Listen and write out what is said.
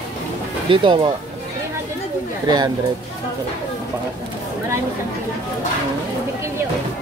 Dito po. 300 po dyan. 300. Marami siyang kilo. Bikilyo.